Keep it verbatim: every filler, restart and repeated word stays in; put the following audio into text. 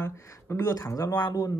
nó đưa thẳng ra loa luôn.